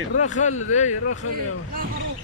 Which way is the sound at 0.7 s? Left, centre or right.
Left.